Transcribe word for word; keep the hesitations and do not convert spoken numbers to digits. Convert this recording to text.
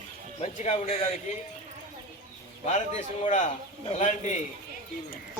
మంచిగా ఉండేదానికి భారతదేశం కూడా ఎలాంటి.